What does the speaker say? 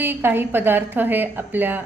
काही पदार्थ हे आपल्या.